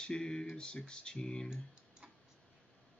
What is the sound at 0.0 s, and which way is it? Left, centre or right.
Speech, centre.